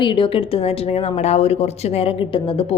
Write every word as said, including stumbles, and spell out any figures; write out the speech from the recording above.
Video ഒക്കെ എടുത്തു നിന്നിട്ടുണ്ടെങ്കിൽ നമ്മുടെ ആ ഒരു കുറച്ച് നേരം കിട്ടുന്നത്.